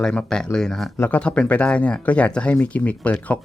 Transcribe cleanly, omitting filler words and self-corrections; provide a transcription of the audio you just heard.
อะไรมาแปะเลยนะฮะ แล้วก็ถ้าเป็นไปได้เนี่ยก็อยากจะให้มีกิมมิคเปิด